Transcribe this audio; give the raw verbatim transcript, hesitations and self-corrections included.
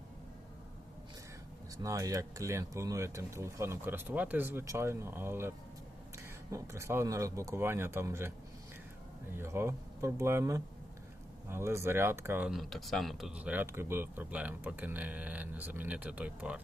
Не знаю, як клієнт планує тим телефоном користуватись, звичайно, але, ну, прислали на розблокування, там вже його проблеми. Але зарядка, ну, так само тут з зарядкою будуть проблеми, поки не, не замінити той порт.